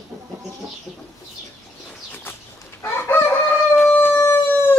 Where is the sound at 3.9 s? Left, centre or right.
Left.